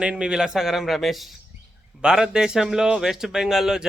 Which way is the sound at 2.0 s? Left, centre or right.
Centre.